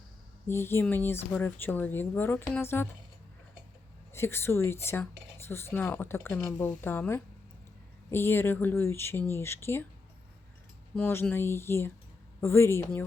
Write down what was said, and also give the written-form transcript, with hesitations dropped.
Її мені зварив чоловік 2 роки назад. Фіксується сосна отакими болтами. Є регулюючі ніжки, можна її вирівнювати.